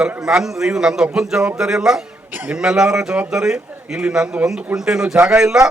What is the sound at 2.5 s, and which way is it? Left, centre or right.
A man's voice, centre.